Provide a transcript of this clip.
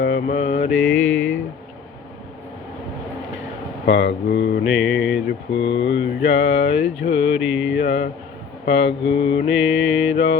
আমারে। ফাগুনের ফুল যায় ঝরিয়া, ফাগুনের।